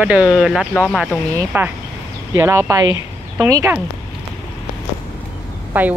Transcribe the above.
ก็เดินลัดเลาะมาตรงนี้ไป เดี๋ยวเราไปตรงนี้กัน ไป